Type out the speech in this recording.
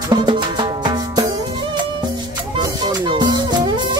José Antonio.